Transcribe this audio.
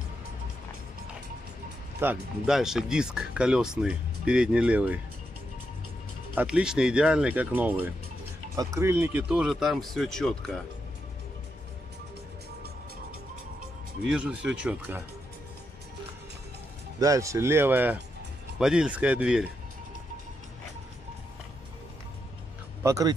Так, дальше диск колесный, передний левый. Отличный, идеальный, как новый. Подкрыльники тоже там все четко. Вижу, все четко. Дальше левая водительская дверь. Покрытие.